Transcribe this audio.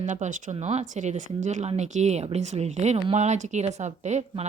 தான் பறிச்சிட்டு வந்தோம். சரி இதை செஞ்சிடலாம் அன்னைக்கு அப்படின்னு சொல்லிட்டு ரொம்ப நாளாச்சு கீரை சாப்பிட்டு. மழை.